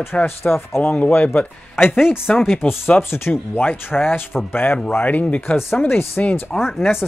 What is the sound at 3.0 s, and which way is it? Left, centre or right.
Speech, left.